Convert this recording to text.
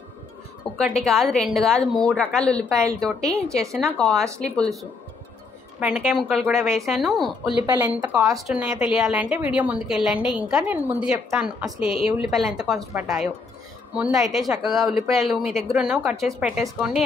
ఒకటి కాదు, రెండు కాదు, మూడు రకాల ఉల్లిపాయలతోటి చేసిన కాస్ట్లీ పులుసు. బెండకాయ ముక్కలు కూడా వేసాను. ఉల్లిపాయలు ఎంత కాస్ట్ ఉన్నాయో తెలియాలంటే వీడియో ముందుకు వెళ్ళండి, ఇంకా నేను ముందు చెప్తాను అసలు ఏ ఉల్లిపాయలు ఎంత కాస్ట్ పడ్డాయో. ముందు అయితే చక్కగా ఉల్లిపాయలు మీ దగ్గర ఉన్నవి కట్ చేసి పెట్టేసుకోండి.